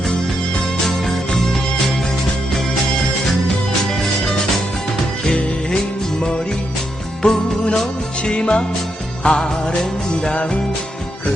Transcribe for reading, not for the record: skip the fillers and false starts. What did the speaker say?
긴 머리 분홍치마 아름다운.